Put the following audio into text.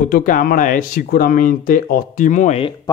Fotocamera è sicuramente ottimo e